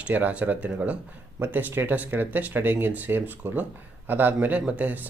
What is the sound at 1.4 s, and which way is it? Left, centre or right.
Speech, right.